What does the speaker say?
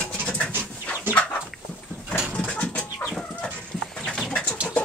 (no speech)